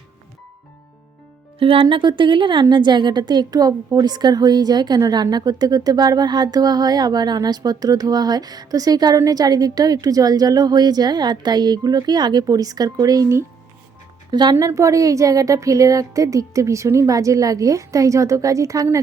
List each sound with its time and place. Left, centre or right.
1.9 s a woman's voice: right
14.3 s speech: right
14.6 s a woman's voice: right